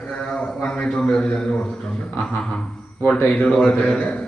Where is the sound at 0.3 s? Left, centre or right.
Centre.